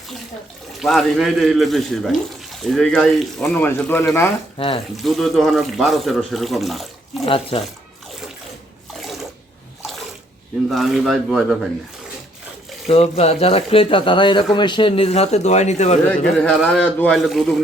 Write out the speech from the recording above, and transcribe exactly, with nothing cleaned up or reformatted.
পারি নাই দেখলে বেশি ভাই, এই জায়গায় অন্য মানুষের দোয়ালে না, হ্যাঁ। দুধ দোকানে বারো তেরো সেরকম না। আচ্ছা। কিন্তু আমি ভাই দোয়াই ব্যাপার না। তো বা, যারা ক্রেতা তারা এরকম এসে নিজ হাতে দোয়াই নিতে পারবে তো না? হ্যাঁ, দোয়াইলে দুধ।